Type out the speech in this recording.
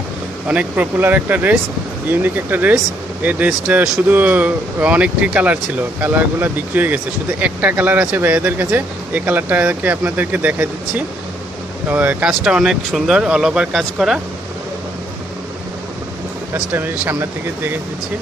অনেক পপুলার একটা dress, unique একটা ড্রেস। এই ড্রেসটা শুধু অনেকটি কালার ছিল, কালারগুলো বিক্রি হয়ে গেছে, শুধু একটা কালার আছে ভাইয়াদের কাছে। এই কালারটাকে আপনাদেরকে দেখাই দিচ্ছি। কাজটা অনেক সুন্দর, অল ওভার কাজ করা। কাজটা আমি সামনে থেকে দেখে দিচ্ছি।